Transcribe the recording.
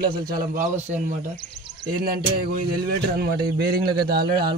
అసలు చాలా బాగా వస్తాయి అనమాట. ఏంటంటే ఇది ఎలివేటర్ అనమాట. ఈ బేరింగ్లకు అయితే ఆల్రెడీ.